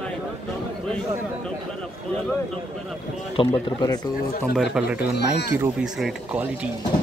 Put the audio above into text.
90 రూపాయల రేటు, 90 రూపాయల rate, 90 rupees rate quality.